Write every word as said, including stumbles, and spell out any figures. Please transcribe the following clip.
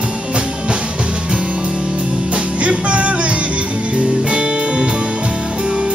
You believe.